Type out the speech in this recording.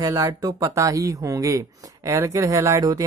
Halide तो पता ही होंगे। एल्किल हैलाइड होते हैं।